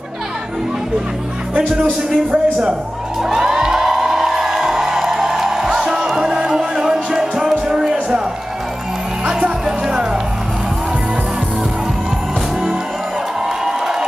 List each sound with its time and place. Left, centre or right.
1.9 s speech: right
3.2 s music: centre
9.7 s music: centre
13.7 s crowd: centre